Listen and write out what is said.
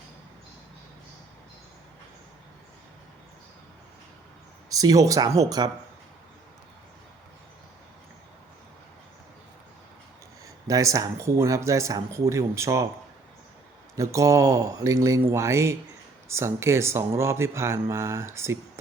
4636ครับ ได้3คู่นะครับ ได้3คู่ที่ผมชอบ แล้วก็เล็งๆไว้ สังเกต2รอบที่ผ่านมา10